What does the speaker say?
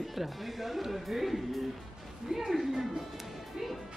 Vem, garoto, vem. Vem, anjinho. Vem.